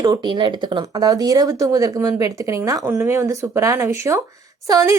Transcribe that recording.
ரொட்டீனில் எடுத்துக்கணும். அதாவது இரவு தூங்குவதற்கு முன்பு எடுத்துக்கிட்டிங்கன்னா ஒன்றுமே வந்து சூப்பரான விஷயம். ஸோ வந்து.